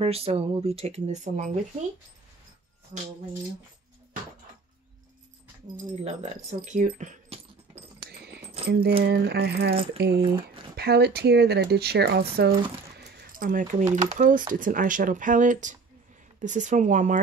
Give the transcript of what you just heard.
So we'll be taking this along with me. So I really love that. So cute. And then I have a palette here that I did share also on my community post. It's an eyeshadow palette. This is from Walmart.